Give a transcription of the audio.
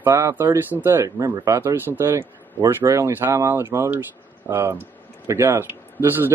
530 synthetic. Remember, 530 synthetic works great on these high mileage motors. But guys, this is